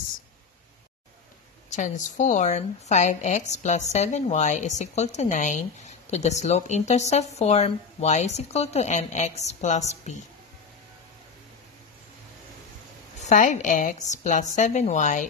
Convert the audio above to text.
Transform 5x plus 7y is equal to 9 to the slope-intercept form y is equal to mx plus b. 5x plus 7y